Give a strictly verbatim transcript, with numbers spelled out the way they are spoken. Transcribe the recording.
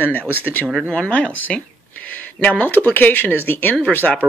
And that was the two hundred and one miles, see? Now, multiplication is the inverse operation.